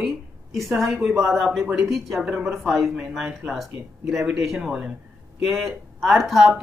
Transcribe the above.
इस तरह की कोई बात आपने पढ़ी थी चैप्टर नंबर 5 में 9th class के ग्रेविटेशन वाले में, कि अर्थ आपकी।